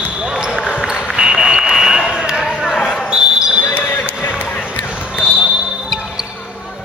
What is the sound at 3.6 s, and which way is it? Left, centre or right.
Basketball bounce, left.